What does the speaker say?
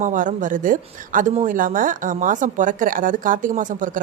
சோமவாரம் வருது. அதுவும் இல்லாமல் மாதம் பிறக்கிற, அதாவது கார்த்திகை மாதம் பிறக்கிற.